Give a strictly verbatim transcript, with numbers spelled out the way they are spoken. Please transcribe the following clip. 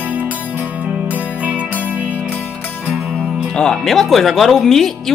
Ó, mesma coisa, agora o Mi e